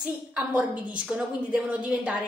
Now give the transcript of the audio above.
Si ammorbidiscono, quindi devono diventare